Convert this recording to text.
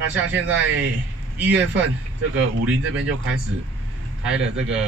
那像现在1月份，这个武陵这边就开始开了这个。